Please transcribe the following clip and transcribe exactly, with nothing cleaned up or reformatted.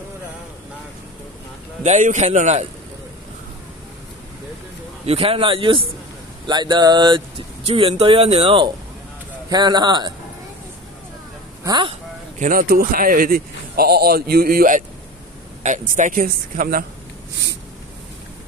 There you cannot. You cannot use like the 救援队 one, you know. Cannot. Huh? Cannot too high already. Oh, oh, oh, you you at at staircase come now.